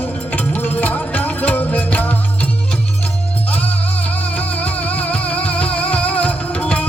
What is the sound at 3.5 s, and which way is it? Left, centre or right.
Music, left.